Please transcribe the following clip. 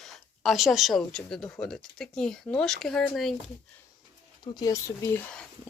А зараз ще лучше буде доходити. Такі ножки гарненькі. Тут я собі.